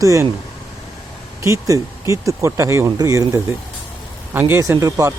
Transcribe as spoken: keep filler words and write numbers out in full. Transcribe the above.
கீத்து கீத்து கொட்டகை ஒன்று இருந்தது. அங்கே சென்று பார்த்தால்.